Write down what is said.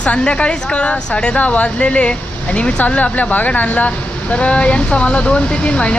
संध्याकाळीच कळलं, 10:30 वाजलेले आणि मी चाललो आपल्या बागड आणला. तर यांचा मला 2 ते 3 महिने.